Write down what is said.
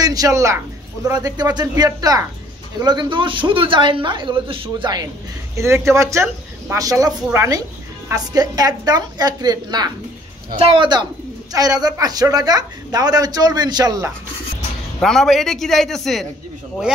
ইনশাল্লাহ। বন্ধুরা দেখতে পাচ্ছেন পিয়ারটা, এগুলো কিন্তু শুধু জাহেন না, এগুলো হচ্ছে সুজাহেন। এই যে দেখতে পাচ্ছেন মার্শাল্লাহ ফুল রানিং। আজকে একদম এক রেট না, চাওয়া দাম 4500 টাকা, দাম দামে চলবে ইনশাল্লাহ। রানা ভাই এটা কি যাইতেছেন? ও।